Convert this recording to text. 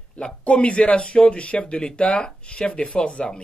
La commisération du chef de l'État, chef des forces armées.